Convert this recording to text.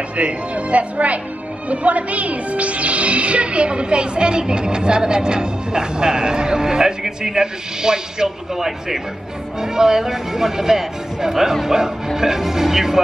Stage. That's right. With one of these, you should be able to face anything that comes out of that temple. As you can see, Nedris is quite skilled with the lightsaber. Well, I learned from one of the best. So. Oh, well. You